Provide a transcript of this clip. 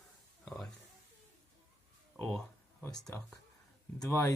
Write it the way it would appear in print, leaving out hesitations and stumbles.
Ось. О, ось так. 2.